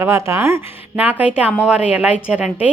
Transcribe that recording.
తర్వాత నాకైతే అమ్మవారు ఎలా ఇచ్చారంటే.